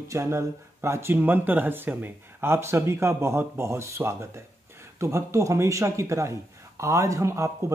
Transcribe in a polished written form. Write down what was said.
Channel प्राचीन मंत्र रहस्य में आप सभी का बहुत बहुत स्वागत है। तो भक्तों, हमेशा की तरह ही आज हम आपको।